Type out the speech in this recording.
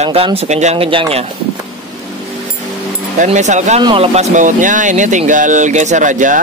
Kencangkan sekencang-kencangnya. Dan misalkan mau lepas bautnya, ini tinggal geser aja.